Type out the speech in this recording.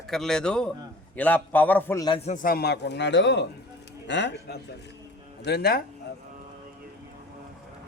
అక్కర్లేదు, ఇలా పవర్ఫుల్ నరసింహస్వామి మాకున్నాడు. అర్థమైందా?